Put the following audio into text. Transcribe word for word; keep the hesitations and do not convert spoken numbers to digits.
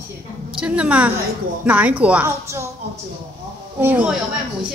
真的吗？哪一国？哪一国啊？澳洲。澳洲。你如果有卖母线。